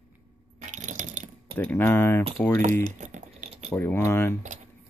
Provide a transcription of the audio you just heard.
39, 40, 41,